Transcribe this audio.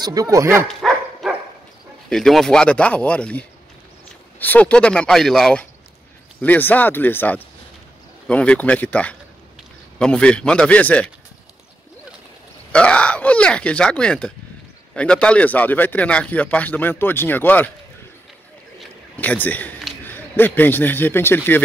Subiu correndo. Ele deu uma voada da hora ali. Soltou da minha... Aí ele lá, ó. Lesado, lesado. Vamos ver como é que tá. Vamos ver. Manda ver, Zé. Ah, moleque, ele já aguenta. Ainda tá lesado. Ele vai treinar aqui a parte da manhã todinha agora. Quer dizer, depende, né? De repente ele queria